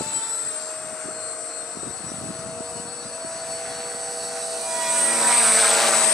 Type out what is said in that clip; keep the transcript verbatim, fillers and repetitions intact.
(no speech)